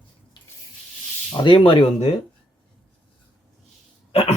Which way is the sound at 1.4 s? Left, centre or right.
Left.